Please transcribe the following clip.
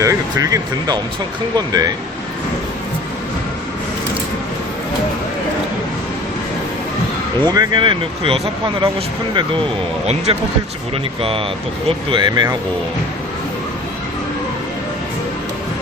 여기 들긴 든다. 엄청 큰 건데. 500엔에 넣고 6판을 하고 싶은데도 언제 뽑힐지 모르니까 또 그것도 애매하고.